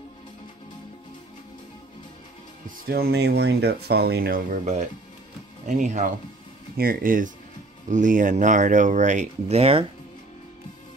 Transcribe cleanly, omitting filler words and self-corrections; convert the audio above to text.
He still may wind up falling over, but anyhow, here is Leonardo right there.